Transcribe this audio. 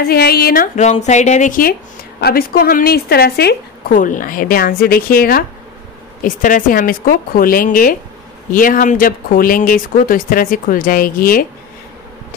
से है ये ना, रॉन्ग साइड है देखिए। अब इसको हमने इस तरह से खोलना है, ध्यान से देखिएगा। इस तरह से हम इसको खोलेंगे। ये हम जब खोलेंगे इसको तो इस तरह से खुल जाएगी ये।